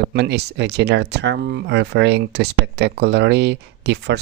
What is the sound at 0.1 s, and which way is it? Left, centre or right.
Speech, right.